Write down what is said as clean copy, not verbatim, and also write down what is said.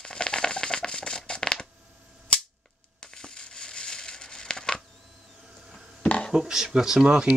Oops, we've got some marking.